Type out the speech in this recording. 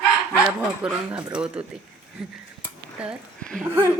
मला भॉ करून घाबरवत होते. तर.